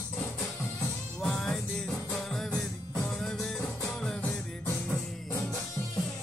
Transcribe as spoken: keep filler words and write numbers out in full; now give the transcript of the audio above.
Why this Kolaveri, Kolaveri, Kolaveri Di?